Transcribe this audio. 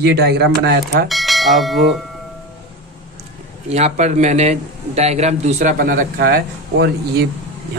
ये डायग्राम बनाया था। अब यहाँ पर मैंने डायग्राम दूसरा बना रखा है और ये।